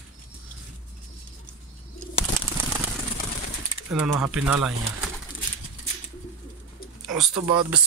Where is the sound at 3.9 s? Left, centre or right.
Centre.